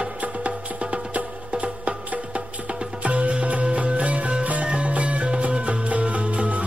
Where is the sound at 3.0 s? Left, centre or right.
Right.